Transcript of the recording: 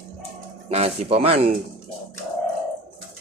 น่าสิประมาณ